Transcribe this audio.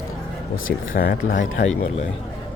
โอ้สินค้าลายไทยหมดเลย